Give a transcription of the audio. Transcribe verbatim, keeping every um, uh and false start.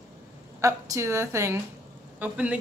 Up to the thing, open the